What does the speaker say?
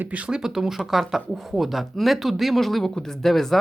Пішли, тому що карта ухода не туди, можливо, кудись, де ви зараз.